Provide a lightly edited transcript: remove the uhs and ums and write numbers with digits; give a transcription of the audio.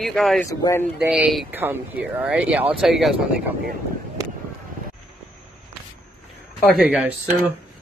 You guys when they come here, alright? Yeah, I'll tell you guys when they come here. Okay, guys, so